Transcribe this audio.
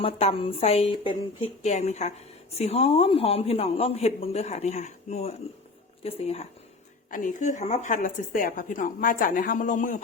มาตำใส่เป็นพริกแกงนี่ค่ะสีหอมหอมพี่น้องลองเฮ็ดเบิ่งเด้อค่ะนี่ค่ะนัว จังซี่ค่ะ อันนี้คือทำมาผัดแล้วสิแซ่บค่ะพี่น้องมาจากในห้ามาลงมือ